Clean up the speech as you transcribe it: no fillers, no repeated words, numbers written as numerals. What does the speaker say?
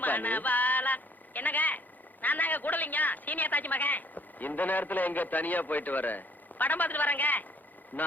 மணவாளா. என்னங்க, நான் தாங்க கூடலிங்க சீனியர் தாச்சி மகன். இந்த நேரத்துல எங்க தனியா போயிட்டு வர? படம் பார்த்துட்டு வரேங்க.